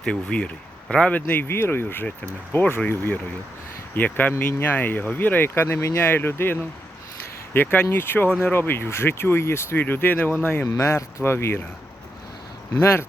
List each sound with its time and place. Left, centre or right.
0.0 s speech: centre
1.1 s speech: left
9.8 s speech: left
10.7 s speech: left
12.8 s speech: left